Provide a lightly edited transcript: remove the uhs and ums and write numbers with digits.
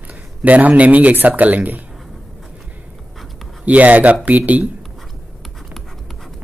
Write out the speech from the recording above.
Then हम naming एक साथ कर लेंगे। ये आएगा PT।